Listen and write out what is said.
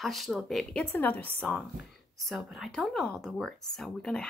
Hush Little Baby. It's another song. So, but I don't know all the words, so we're gonna